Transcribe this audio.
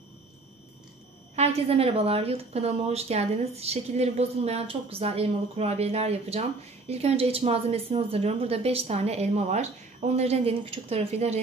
Herkese merhabalar. YouTube kanalıma hoş geldiniz. Şekilleri bozulmayan çok güzel elmalı kurabiyeler yapacağım. İlk önce iç malzemesini hazırlıyorum. Burada 5 tane elma var. Onları rendenin küçük tarafıyla